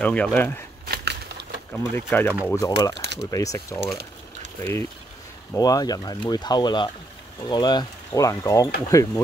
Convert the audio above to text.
兩日咧，咁啲雞就冇咗噶啦，會俾食咗噶啦。俾冇啊，人係唔會偷噶啦。不過咧，好難講會唔會。